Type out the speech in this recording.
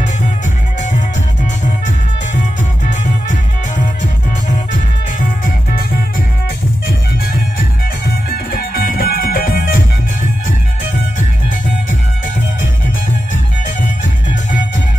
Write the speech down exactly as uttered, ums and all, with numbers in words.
(no speech)